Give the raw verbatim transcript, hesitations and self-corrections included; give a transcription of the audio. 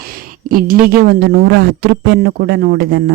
ಇಡ್ಲಿಗೆ ಒಂದು ನೂರ ಹತ್ತು ರೂಪಾಯಿಯನ್ನು ಕೂಡ ನೋಡಿದನ್ನು.